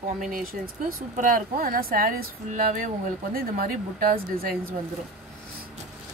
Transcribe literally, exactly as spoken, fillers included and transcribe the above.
காம்பினேஷன்ஸ்க்கு சூப்பராக இருக்கும். ஆனால் சாரீஸ் ஃபுல்லாகவே உங்களுக்கு வந்து இந்த மாதிரி புட்டாஸ் டிசைன்ஸ் வந்துடும்.